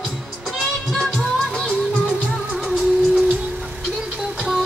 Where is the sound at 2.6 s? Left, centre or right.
Centre.